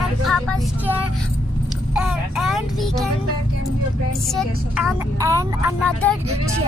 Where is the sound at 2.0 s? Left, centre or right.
Centre.